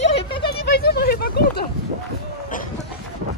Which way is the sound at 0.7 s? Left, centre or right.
Left.